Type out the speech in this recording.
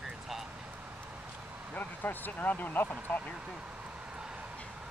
It's hot. You gotta just try sitting around doing nothing. It's hot here too.